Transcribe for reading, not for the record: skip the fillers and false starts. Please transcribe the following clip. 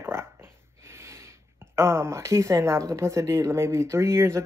Rock. I keep saying knobs, and plus I did maybe 3 years ago.